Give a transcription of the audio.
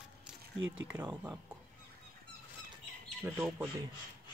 ये दिख रहा होगा आपको, इसमें दो पौधे हैं।